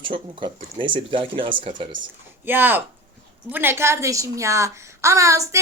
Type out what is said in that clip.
Çok mu kattık? Neyse, bir dahakine az katarız. Ya bu ne kardeşim ya? Ananas.